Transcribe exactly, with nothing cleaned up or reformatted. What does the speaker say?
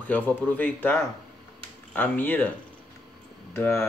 Porque eu vou aproveitar a mira da.